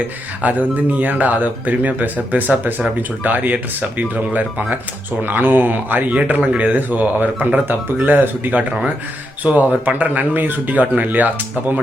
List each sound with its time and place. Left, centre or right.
0.4 s a man's voice: right